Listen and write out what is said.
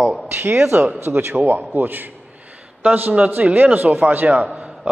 贴着这个球网过去。但是呢，自己练的时候发现啊。